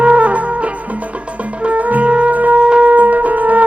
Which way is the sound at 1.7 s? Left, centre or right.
Right.